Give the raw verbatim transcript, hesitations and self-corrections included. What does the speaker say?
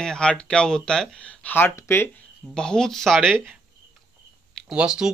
हैं हार्ट क्या होता है। हार्ट पे बहुत सारे वस्तु।